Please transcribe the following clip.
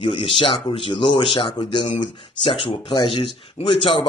chakras, your lower chakra dealing with sexual pleasures. We'll talk about